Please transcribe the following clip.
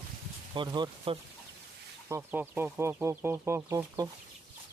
Hot hot hot. போ போ போ போ போ போ போ போ போ.